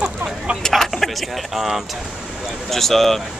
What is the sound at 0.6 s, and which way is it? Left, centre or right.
Vehicle, centre.